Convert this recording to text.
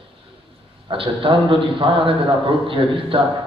Accettando di fare della propria vita.